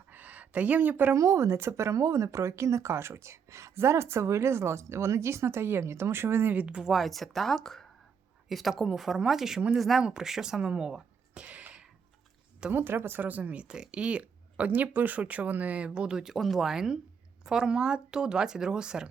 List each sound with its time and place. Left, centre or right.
0.1 s a sound: right
1.1 s speech: right
6.7 s speech: centre
6.9 s speech: centre
11.4 s a sound: right
12.7 s speech: right; by 16.3 s centre
16.3 s speech: centre